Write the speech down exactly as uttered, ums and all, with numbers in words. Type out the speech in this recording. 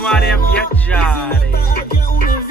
A viaggiare.